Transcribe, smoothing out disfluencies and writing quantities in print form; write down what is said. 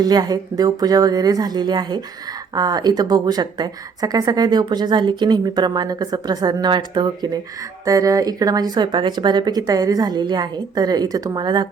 आहे, देवपूजा वगैरे झालेली आहे. इथं बघू शकताय, सकाळी सकाळी देवपूजा झाली की नेहमीप्रमाणे कसं प्रसन्न वाटतं, हो की नाही? तर इकडं माझी स्वयंपाकाची बऱ्यापैकी तयारी झालेली आहे. तर इथं तुम्हाला.